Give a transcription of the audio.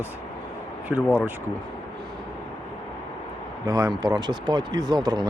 Фільварочку. Лягаємо пораньше спать і завтра.